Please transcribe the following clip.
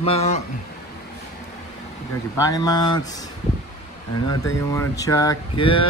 Mount. You got your body mounts. Another thing you want to check is